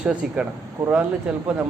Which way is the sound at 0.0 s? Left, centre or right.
Centre.